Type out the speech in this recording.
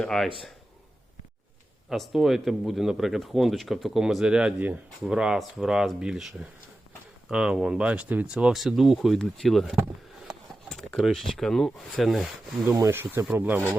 Айс. А стоїти буде, наприклад, хондочка в такому заряді в раз більше. А, вон, бачите, відсилав сідуху, відлетіла кришечка. Ну, це не думаю, що це проблема.